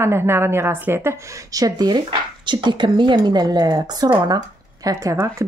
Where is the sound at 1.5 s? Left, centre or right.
Right.